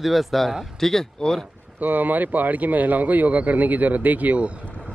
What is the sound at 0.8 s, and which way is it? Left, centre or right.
Speech, centre.